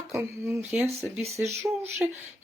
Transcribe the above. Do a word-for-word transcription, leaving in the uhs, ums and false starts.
Я собі сижу вже.